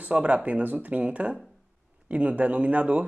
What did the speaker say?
sobra apenas o 30, e no denominador